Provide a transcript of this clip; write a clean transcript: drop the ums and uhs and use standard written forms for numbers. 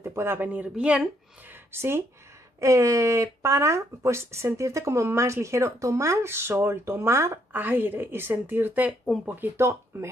Te pueda venir bien, ¿sí? Para pues sentirte como más ligero, tomar sol, tomar aire y sentirte un poquito mejor.